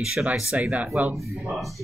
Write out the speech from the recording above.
Should I say that? Well,